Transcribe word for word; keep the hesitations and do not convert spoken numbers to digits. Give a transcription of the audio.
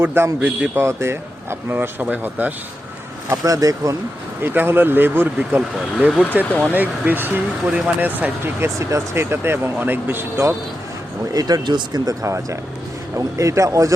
লেবুর দাম বৃদ্ধি পাওয়াতে আপনারা সবাই হতাশ। আপনারা দেখুন, এটা হলো লেবুর বিকল্প। লেবুর চাইতে অনেক বেশি পরিমাণে সাইট্রিক অ্যাসিড আছে এটাতে এবং অনেক বেশি টক, এবং এটার জুস কিন্তু খাওয়া যায় এবং এটা।